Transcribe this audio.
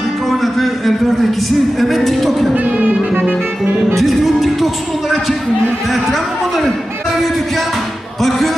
Oynadı Elverde ikisi hemen TikTok yaptı. Siz bu TikTok'sun onlara çek onları. Dayattıramam onları. Arıyor dükkan. Bakıyorlar.